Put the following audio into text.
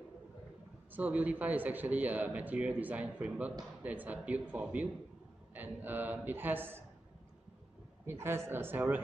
So Vuetify is actually a material design framework that's built for Vue, and it has several